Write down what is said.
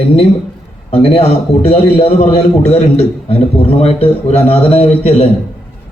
എന്നെയും അങ്ങനെ ആ കൂട്ടുകാരില്ല എന്ന് പറഞ്ഞാലും കൂട്ടുകാരുണ്ട്. അങ്ങനെ പൂർണ്ണമായിട്ട് ഒരു അനാഥനായ വ്യക്തിയല്ല ഞാൻ.